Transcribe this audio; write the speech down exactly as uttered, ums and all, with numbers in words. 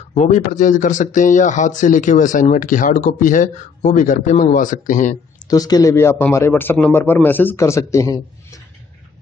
वो भी परचेज कर सकते हैं, या हाथ से लिखे हुए असाइनमेंट की हार्ड कॉपी है वो भी घर पे मंगवा सकते हैं। तो उसके लिए भी आप हमारे व्हाट्सएप नंबर पर मैसेज कर सकते हैं।